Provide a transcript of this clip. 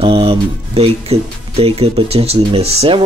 They could potentially miss several.